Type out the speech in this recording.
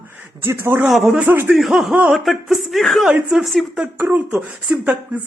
Дітвора, вона завжди га-га, так посміхається, всім так круто, всім так.